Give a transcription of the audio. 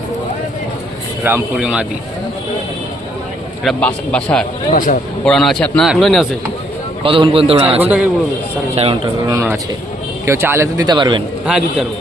রামপুরি মাদি। এটা বাসার? বাসার। ওড়ানো আছে আপনার? উড়ান আছে। কতক্ষণ পর্যন্ত উড়ানো আছে? ঘন্টা উড়ানো। 4 ঘন্টা উড়ানো আছে। কেউ চাইলে তো দিতে পারবেন? হ্যাঁ, দিতে পারবো।